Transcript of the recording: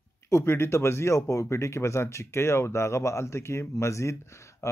OPD ته به ځي او په OPD کې به ځان چیک کوي او د هغه به هلته کې مزید.